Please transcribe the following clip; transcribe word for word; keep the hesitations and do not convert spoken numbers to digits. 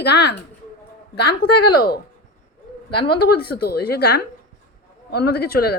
গান গান কোথায় গেল? গান বন্ধ করে দিছো তো, এই যে গান অন্যদিকে চলে গেছে।